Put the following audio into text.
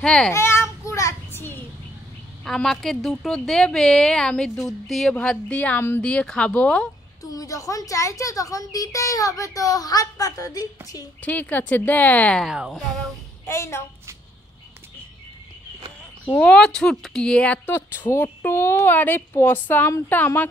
হ্যাঁ, এই আম কুড়াচ্ছি। আমাকে দুটো দেবে? আমি দুধ দিয়ে ভাত দিয়ে আম দিয়ে খাবো। তুমি যখন চাইছো তখন দিতেই হবে তো, হাত পাতা দিচ্ছি। ঠিক আছে, দাও। দাঁড়াও, এই নাও। ও ছুটকি, এত ছোট, আরে পচা আমটা আমাকে।